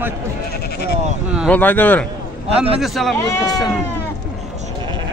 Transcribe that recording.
Boldı, ayta beriń. Hámmege salam Ózbekstannıń.